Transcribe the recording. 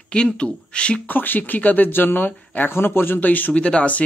কিন্তু শিক্ষক শিক্ষিকাদের জন্য এখনও পর্যন্ত এই সুবিধাটা আসে।